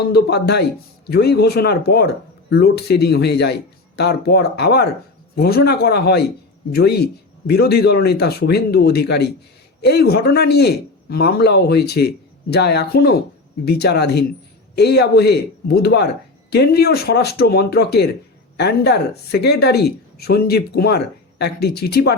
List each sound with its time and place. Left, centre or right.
0.0 s a man's voice: left